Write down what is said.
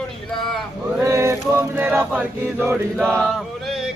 जोडीला. रे कोमनेरा पालखी जोडीला. रे.